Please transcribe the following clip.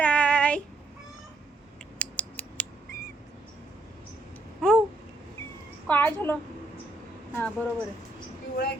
Bye. हो, काय झालं? हा, बरोबर आहे. पिवळा.